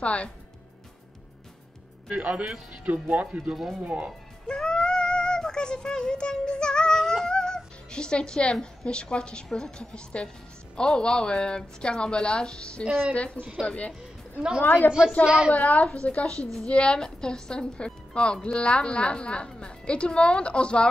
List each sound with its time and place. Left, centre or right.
0.0 s a woman's voice: left
2.0 s speech: right
4.5 s a sound: left
7.2 s music: centre
8.8 s a woman's voice: left
14.6 s a woman's voice: left
14.9 s a woman's voice: centre
15.5 s a woman's voice: left